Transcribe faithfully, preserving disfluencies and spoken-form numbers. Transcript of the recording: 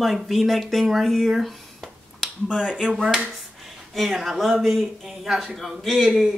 Like V-neck thing right here, but it works and I love it, and y'all should go get it.